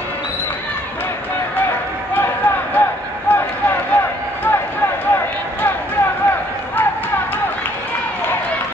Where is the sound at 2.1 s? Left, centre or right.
Left.